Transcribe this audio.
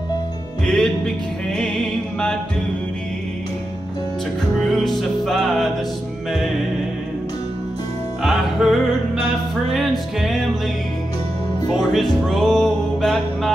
It became my duty to crucify this man. I heard my friends gambling for his robe at my